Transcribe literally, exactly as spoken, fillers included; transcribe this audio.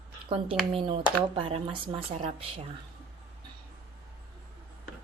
Konting minuto para mas masarap siya.